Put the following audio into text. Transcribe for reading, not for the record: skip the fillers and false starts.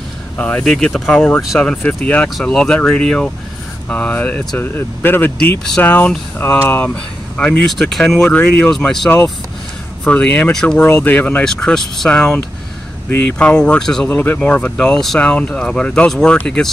I did get the Powerwerx 750X. I love that radio. It's a bit of a deep sound. I'm used to Kenwood radios myself. For the amateur world, they have a nice crisp sound. The Powerwerx is a little bit more of a dull sound, but it does work. It gets